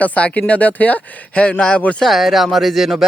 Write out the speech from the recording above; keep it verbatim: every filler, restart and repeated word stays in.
চা কিনা দেয়া থইয়া হ্যাঁ নয়া পড়ছে। আয়েরা আমার এই যে।